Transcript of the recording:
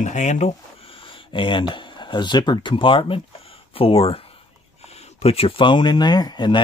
Handle and a zippered compartment for put your phone in there, and